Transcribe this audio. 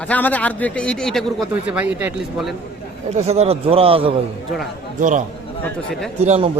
আচ্ছা, আমাদের আর দু একটা এইটা গরু কত হয়েছে ভাই? এটা অ্যাটলিস্ট বলেন। এটার সাথে একটা জোড়া আছে ভাই। জোড়া? জোড়া। কত সেটা? 93।